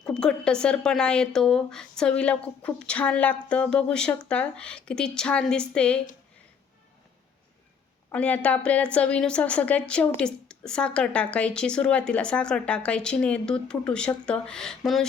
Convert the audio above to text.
खूप घट्टसरपणा येतो, चवीला खूप खूप छान लागतं. बघू शकता किती छान दिसते. आणि आता आपल्याला चवीनुसार सगळ्यात शेवटी साखर टाकायची, सुरुवातीला साखर टाकायची नाही, दूध फुटू शकतं म्हणून.